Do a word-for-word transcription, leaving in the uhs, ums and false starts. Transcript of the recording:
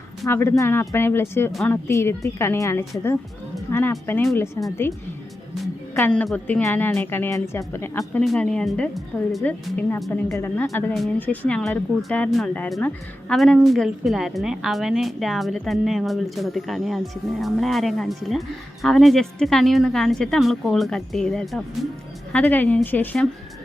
അവിടുന്നാണ് അപ്പനെ വിളിച്ച് ഉണർത്തിയിരുത്തി കണി കാണിച്ചത്. അങ്ങനെ അപ്പനെ വിളിച്ചുണർത്തി കണ്ണ് പൊത്തി ഞാനാണേ കണി കാണിച്ച അപ്പനെ. അപ്പന് കണി കണ്ട് തൊഴുത് പിന്നെ അപ്പനും കിടന്ന്. അത് കഴിഞ്ഞതിന് ശേഷം ഞങ്ങളൊരു കൂട്ടുകാരനുണ്ടായിരുന്നു, അവനങ്ങ് ഗൾഫിലായിരുന്നേ. അവനെ രാവിലെ തന്നെ ഞങ്ങൾ വിളിച്ചുണർത്തി കണി കാണിച്ചിരുന്നു. നമ്മളെ ആരെയും കാണിച്ചില്ല, അവനെ ജസ്റ്റ് കണിയൊന്ന് കാണിച്ചിട്ട് നമ്മൾ കോള് കട്ട് ചെയ്ത് കേട്ടോ. അത് കഴിഞ്ഞതിന് ശേഷം.